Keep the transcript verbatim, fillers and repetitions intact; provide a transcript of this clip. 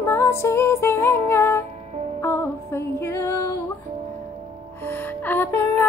Much easy anger all for you. I've been.